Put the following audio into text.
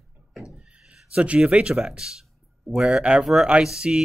So g of h of x, wherever I see